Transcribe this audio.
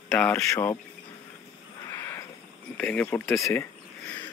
তার সব ভেঙে পড়তেছে।